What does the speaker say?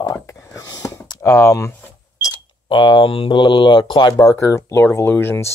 Fuck. Clive Barker, Lord of Illusions.